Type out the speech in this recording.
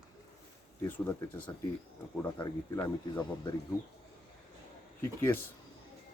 ते सुद्धा त्याच्यासाठी पुढाकार घेतील. आम्ही ती जबाबदारी घेऊ. ही केस.